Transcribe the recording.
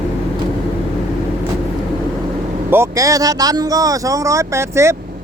บอกแกถ้าดันก็280